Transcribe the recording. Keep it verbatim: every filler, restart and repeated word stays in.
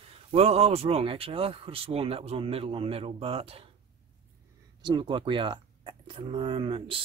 Well, I was wrong actually. I could have sworn that was on metal on metal, but it doesn't look like we are at the moment.